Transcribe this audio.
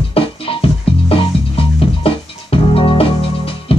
(no speech)